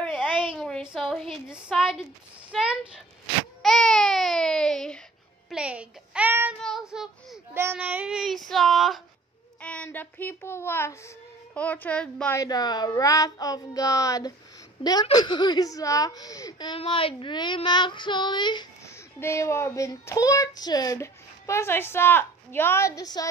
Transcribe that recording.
Angry, so he decided to send a plague. And also then he saw, and the people was tortured by the wrath of God. Then I saw in my dream, actually, they were being tortured. First I saw God decided.